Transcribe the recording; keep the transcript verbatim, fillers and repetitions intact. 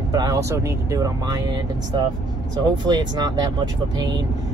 But I also need to do it on my end and stuff. So hopefully it's not that much of a pain.